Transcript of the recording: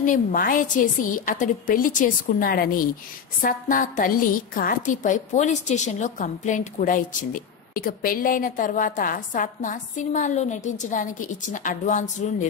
మాయ చేసి అతడు పెళ్లి చేసుకున్నాడని సత్నా తల్లి కార్తీపై పోలీస్ స్టేషన్లో కంప్లైంట్ కూడా ఇచ్చింది. ఇక పెళ్లైన తర్వాత సత్నా సినిమాల్లో నటించడానికి ఇచ్చిన అడ్వాన్సులు.